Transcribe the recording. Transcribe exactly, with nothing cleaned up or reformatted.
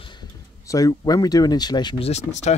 So when we do an insulation resistance test,